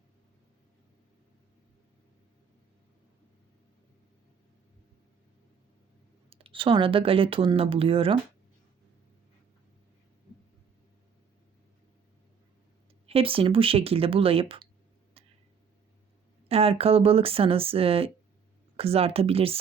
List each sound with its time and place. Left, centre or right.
6.3 s speech: right
13.1 s speech: right
15.2 s a sound: right
16.5 s speech: right